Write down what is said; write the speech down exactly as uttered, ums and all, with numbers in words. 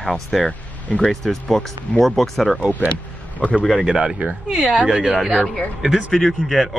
House there. And Grace, there's books, more books that are open. Okay, we gotta get out of here. Yeah, we gotta get out of here. Here. If this video can get